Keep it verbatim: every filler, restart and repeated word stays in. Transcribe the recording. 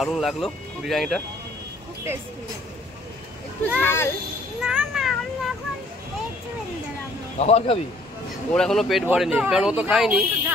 দারুণ লাগলো বিরিয়ানিটা, খুব টেস্টি, একটু ঝাল। না না, আমি এখন আবার খাবি? ওর এখনো পেট ভরেনি, কারণ ও তো খায়নি।